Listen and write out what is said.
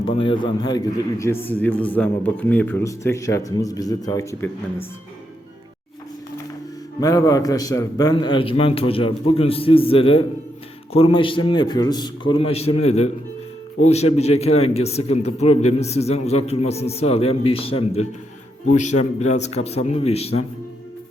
Bana yazan herkese ücretsiz yıldızname bakımı yapıyoruz. Tek şartımız bizi takip etmeniz. Merhaba arkadaşlar, ben Ercüment Hoca. Bugün sizlere koruma işlemini yapıyoruz. Koruma işlemi nedir? Oluşabilecek herhangi sıkıntı, problemin sizden uzak durmasını sağlayan bir işlemdir. Bu işlem biraz kapsamlı bir işlem.